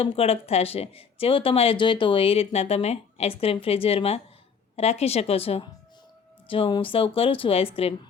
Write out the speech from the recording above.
કડક થશે. જેવો તમારે જોઈતો હોય એ રીતના તમે આઈસ્ક્રીમ ફ્રીઝરમાં રાખી શકો છો. જો હું સર્વ કરું છું આઈસ્ક્રીમ.